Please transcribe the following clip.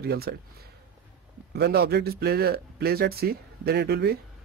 Real side. When the object is placed at C, then it will be